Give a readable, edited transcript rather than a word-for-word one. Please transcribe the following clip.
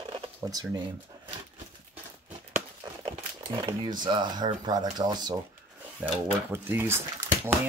What's her name? You could use her product also. That will work with these.